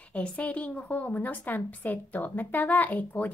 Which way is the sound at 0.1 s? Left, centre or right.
Left.